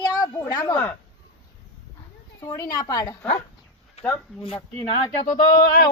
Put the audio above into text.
આવે ભોળામાં. છોડી ના પાડે. હા? ચમ? હું નક્કી ના કહેતો તો આ.